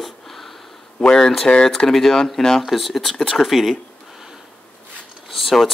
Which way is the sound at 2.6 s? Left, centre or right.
Centre.